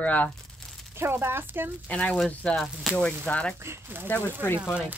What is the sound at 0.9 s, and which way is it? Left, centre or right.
Speech, right.